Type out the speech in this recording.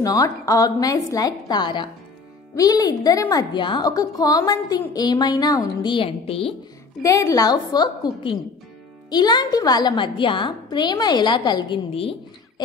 Not organized like Tara. వీళ్ళిద్దరి మధ్య ఒక కామన్ థింగ్ ఏమైనా ఉంది అంటే their love for cooking. ఇలాంటి వాళ్ళ మధ్య ప్రేమ ఎలా కలిగింది?